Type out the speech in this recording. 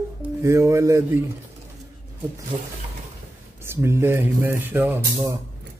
يا ولدي، حط حط. بسم الله ما شاء الله.